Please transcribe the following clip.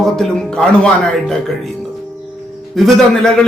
ലോകത്തിലും കാണുവാനായിട്ട് കഴിയുന്നത്. വിവിധ നിലകളിൽ.